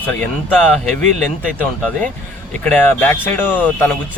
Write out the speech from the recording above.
అసలు ఎంత heavy length అయితే ఉంటుంది. ఇక్కడ బ్యాక్ సైడ్ తను.